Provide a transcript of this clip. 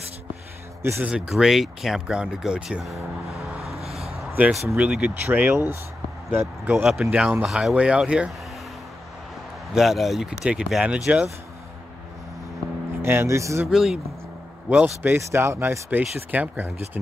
This is a great campground to go to. There's some really good trails that go up and down the highway out here that you could take advantage of. And this is a really well spaced out, nice spacious campground. Just